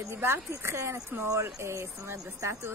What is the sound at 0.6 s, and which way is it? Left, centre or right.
Speech, right.